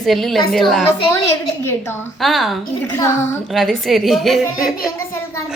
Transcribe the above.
செல்லுலேருந்து எல்லாம். ஃபோன் எதுக்கு கேட்டோம்? ஆ, அது சரி. எங்க செல்லுக்கு.